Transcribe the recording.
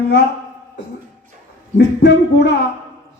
నిత్యం కూడా.